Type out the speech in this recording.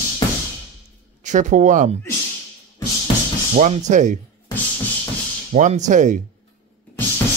111. 1 2. 1 2.